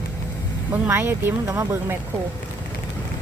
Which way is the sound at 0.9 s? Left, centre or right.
Right.